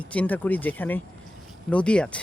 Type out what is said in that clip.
চিন্তা করি যেখানে নদী আছে।